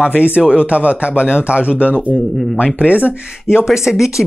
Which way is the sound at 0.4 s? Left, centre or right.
Right.